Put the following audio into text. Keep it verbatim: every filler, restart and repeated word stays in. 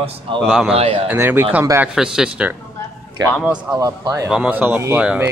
Vamos. And then we come back for sister. Okay. Vamos a la playa. Vamos a la playa.